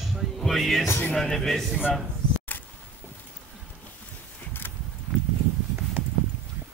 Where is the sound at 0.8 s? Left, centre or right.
Left.